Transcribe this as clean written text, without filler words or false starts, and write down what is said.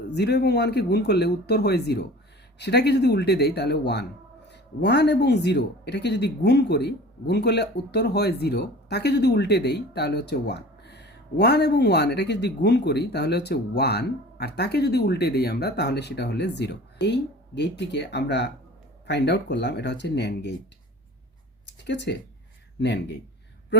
0 এবং 1কে গুণ করলে উত্তর হয় 0, সেটাকে যদি উল্টে দেই তাহলে 1। 1 এবং 0 এটাকে যদি গুণ করি, গুণ করলে উত্তর হয় 0, তাকে যদি উল্টে দেই তাহলে হচ্ছে 1। 1 এবং 1 এটাকে যদি গুণ করি তাহলে হচ্ছে 1, আর তাকে যদি উল্টে দেই আমরা তাহলে সেটা হলে 0। এই গেটটিকে আমরা ফাইন্ড আউট করলাম, এটা হচ্ছে ন্যান্ড গেট, ঠিক আছে, ন্যান্ড গেট।